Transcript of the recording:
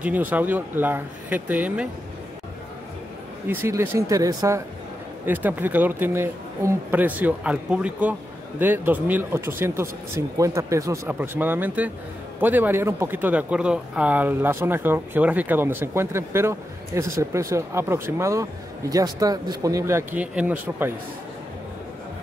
Genius Audio, la GTM. Y si les interesa, este amplificador tiene un precio al público de 2,850 pesos aproximadamente. Puede variar un poquito de acuerdo a la zona geográfica donde se encuentren, pero ese es el precio aproximado y ya está disponible aquí en nuestro país.